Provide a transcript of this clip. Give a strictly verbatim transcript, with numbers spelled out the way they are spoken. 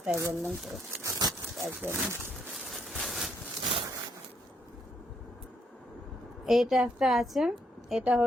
তাই বললাম তো, তার জন্য। এইটা একটা আছে, এটা।